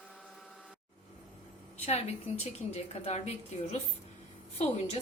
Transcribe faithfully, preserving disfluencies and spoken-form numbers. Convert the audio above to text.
Şerbetini çekinceye kadar bekliyoruz. Soğuyunca